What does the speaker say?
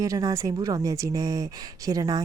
ရတနာစိန်ဖူးတော်မြတ်ကြီးနဲ့ ရတနာ